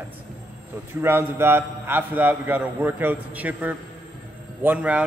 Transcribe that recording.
So 2 rounds of that. After that, we got our workout to chipper. 1 round.